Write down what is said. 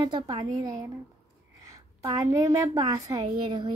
तो पानी रहेगा ना, पानी में बांस है, ये देखो।